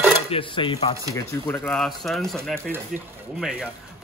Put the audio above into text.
啲係400次嘅朱古力啦，相信咧非常之好味噶。